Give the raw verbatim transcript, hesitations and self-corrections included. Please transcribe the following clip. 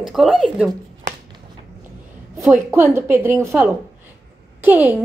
Colorido. Foi quando Pedrinho falou: Quem